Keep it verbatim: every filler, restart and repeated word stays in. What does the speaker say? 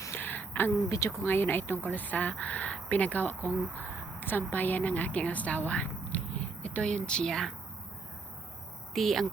Ang video ko ngayon ay tungkol sa pinagawa kong sampayan ng aking asawa. Ito yun siya. T ang.